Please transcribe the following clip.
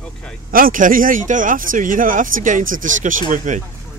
Okay, yeah, you don't have to. You don't have to get into discussion with me.